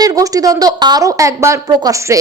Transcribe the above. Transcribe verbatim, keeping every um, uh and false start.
গোষ্ঠীদ্বন্দ্ব আরও একবার প্রকাশ্যে।